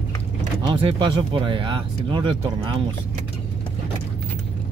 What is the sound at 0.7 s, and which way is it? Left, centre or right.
Speech, right.